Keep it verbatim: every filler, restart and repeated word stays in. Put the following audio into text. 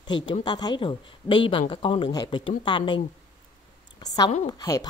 Thì chúng ta thấy rồi, đi bằng cái con đường hẹp thì chúng ta nên sống hẹp.